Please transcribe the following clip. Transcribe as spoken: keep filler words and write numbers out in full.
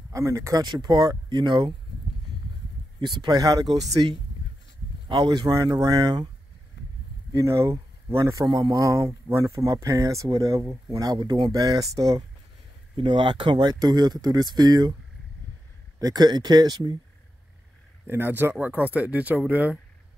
I'm in the country part, you know. Used to play how to go seek. Always running around, you know, running from my mom, running from my parents or whatever. When I was doing bad stuff, you know, I come right through here, through this field. They couldn't catch me. And I jumped right across that ditch over there.